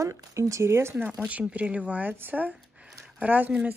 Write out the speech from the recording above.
Он интересно очень переливается разными.